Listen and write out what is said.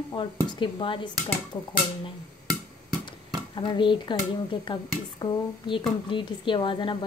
और उसके बाद इस कैप को खोलना है। अब मैं वेट कर रही हूँ कि कब इसको ये कंप्लीट इसकी आवाज़ आना।